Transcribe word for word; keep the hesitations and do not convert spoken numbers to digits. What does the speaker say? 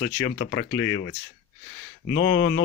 Чем-то проклеивать. Но, но.